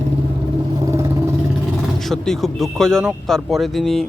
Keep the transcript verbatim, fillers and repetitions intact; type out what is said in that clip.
সত্যিই খুব দুঃখজনক। তারপরে তিনি।